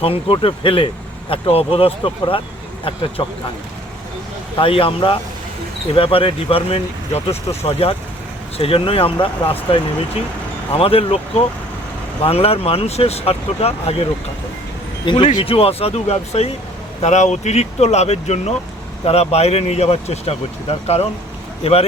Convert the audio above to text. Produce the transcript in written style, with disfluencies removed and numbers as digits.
সংকটে ফেলে একটা অপদস্থ করার একটা চক্রান্ত। তাই আমরা এ ব্যাপারে ডিপার্টমেন্ট যথেষ্ট সজাগ, সেজন্যই আমরা রাস্তায় নেমেছি। আমাদের লক্ষ্য বাংলার মানুষের স্বার্থটা আগে রক্ষা করা। কিন্তু কিছু অসাধু ব্যবসায়ী তারা অতিরিক্ত লাভের জন্য তারা বাইরে নিয়ে যাওয়ার চেষ্টা করছে। তার কারণ এবারে।